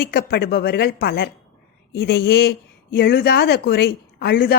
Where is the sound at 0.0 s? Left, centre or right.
Left.